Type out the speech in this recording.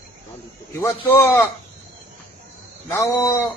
ಇವತ್ತು ನಾವು.